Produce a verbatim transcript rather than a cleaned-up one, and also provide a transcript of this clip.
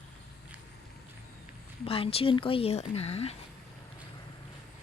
บานชื่นก็เยอะนะ